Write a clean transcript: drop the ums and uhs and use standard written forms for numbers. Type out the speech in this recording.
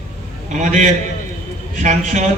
আমাদের সাংসদ।